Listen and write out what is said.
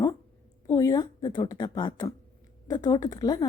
போய் தான் இந்த தோட்டத்தை பார்த்தோம். இந்த தோட்டத்துக்குள்ளே.